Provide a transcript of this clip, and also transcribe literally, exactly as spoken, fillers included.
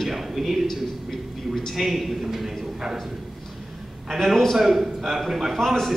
Gel. We need it to re- be retained within the nasal cavity. And then also, uh, putting my pharmacist